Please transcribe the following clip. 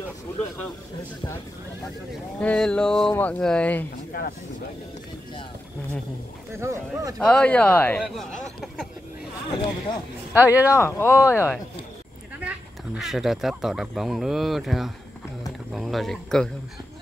Hello mọi người. Ôi giời. Ơi rồi, ôi rồi. Thằng sẽ đã tắt tỏ đập bóng nữa theo, đập bóng là để cơ.